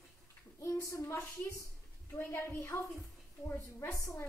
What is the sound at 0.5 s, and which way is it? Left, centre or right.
Speech, left.